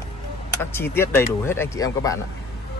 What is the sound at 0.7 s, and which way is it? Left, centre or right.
Speech, centre.